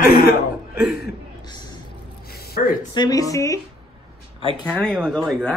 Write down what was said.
Hurts. Let me see. I can't even go like that.